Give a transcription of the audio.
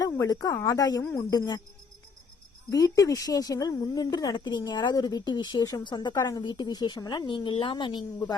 உங்களுக்கு ஆதாயமும் உண்டுங்க. வீட்டு விசேஷங்கள் முன்னின்று நடத்துவீங்க. யாராவது ஒரு வீட்டு விசேஷம், சொந்தக்காரங்க வீட்டு விசேஷம் எல்லாம் நீங்க இல்லாம நீங்க உங்க